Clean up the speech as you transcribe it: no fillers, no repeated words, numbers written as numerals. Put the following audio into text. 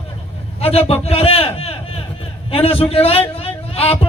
આજે ભપકારે એને શું કહેવાય?